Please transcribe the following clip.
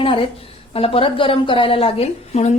आहेत, मला परत गरम करायला लागेल म्हणून.